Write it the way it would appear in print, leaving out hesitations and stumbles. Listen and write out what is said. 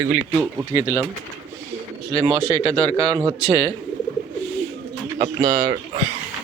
এগুলি একটু উঠিয়ে দিলাম। আসলে মশারিটা দেওয়ার কারণ হচ্ছে আপনার।